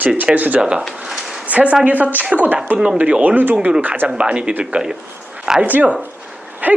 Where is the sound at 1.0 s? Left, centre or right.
Centre.